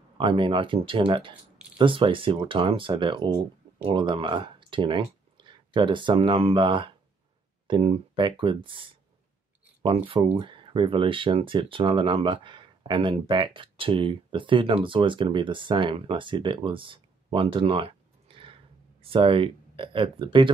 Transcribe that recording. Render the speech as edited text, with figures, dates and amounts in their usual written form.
I mean I can turn it this way several times so that all of them are turning. Go to some number, then backwards one full revolution, set it to another number, and then back to the third number is always going to be the same. And I said that was 1, didn't I? So at the